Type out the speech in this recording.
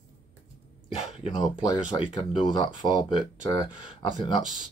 you know, players that he can do that for. But I think that's